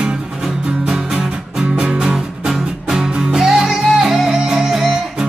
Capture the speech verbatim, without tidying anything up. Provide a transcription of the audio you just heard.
Yeah, yeah.